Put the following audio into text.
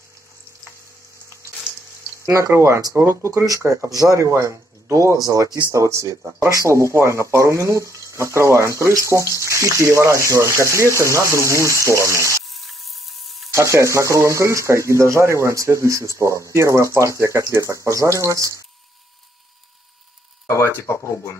Накрываем сковородку крышкой, обжариваем до золотистого цвета. Прошло буквально пару минут, открываем крышку и переворачиваем котлеты на другую сторону. Опять накроем крышкой и дожариваем следующую сторону. Первая партия котлеток пожарилась. Давайте попробуем.